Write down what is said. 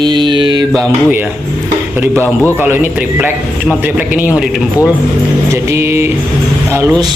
Bambu ya, dari bambu. Kalau ini triplek, cuma triplek ini yang udah didempul, jadi halus.